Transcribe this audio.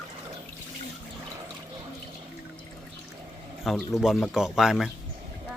เอาลูกบอลมาเกาะป้ายไหม